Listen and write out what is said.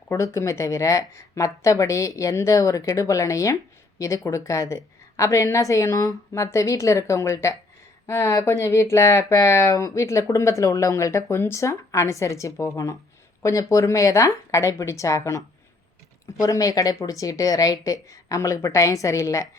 கொடுக்குமே தவிர மற்றபடி எந்த ஒரு கெடுபலனையும் இது கொடுக்காது. அப்புறம் என்ன செய்யணும்? மற்ற வீட்டில் இருக்கவங்கள்ட்ட கொஞ்சம் வீட்டில் இப்போ வீட்டில் குடும்பத்தில் உள்ளவங்கள்ட்ட கொஞ்சம் அனுசரித்து போகணும். கொஞ்சம் பொறுமையை தான் கடைப்பிடிச்சாகணும். பொறுமையை கடைப்பிடிச்சிக்கிட்டு, ரைட்டு, நம்மளுக்கு இப்போ டைம் சரியில்லை.